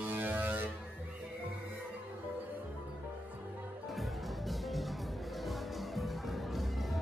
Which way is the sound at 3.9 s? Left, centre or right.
Centre.